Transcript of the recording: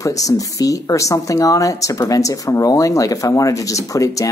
put some feet or something on it to prevent it from rolling. Like if I wanted to just put it down.